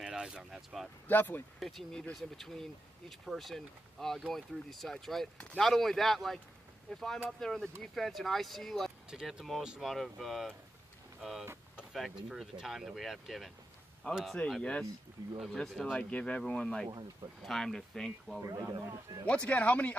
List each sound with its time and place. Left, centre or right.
0.0 s speech: centre
1.0 s speech: left
1.6 s speech: centre
9.1 s speech: centre
14.6 s speech: centre
15.9 s speech: centre
18.7 s speech: right
19.2 s speech: centre